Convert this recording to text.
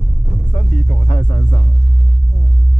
身体躲太山上了。嗯。